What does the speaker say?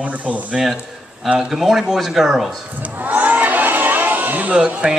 Wonderful event. Good morning, boys and girls. Good morning. You look fantastic.